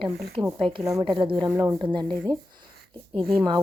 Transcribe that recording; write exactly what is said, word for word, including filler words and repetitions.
టెంపుల్కి ముప్పై కిలోమీటర్ల దూరంలో ఉంటుందండి ఇది. ఇది మా.